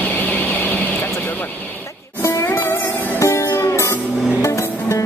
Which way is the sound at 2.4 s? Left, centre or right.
Left.